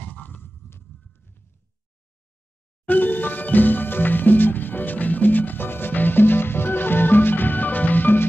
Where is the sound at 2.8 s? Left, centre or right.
Left.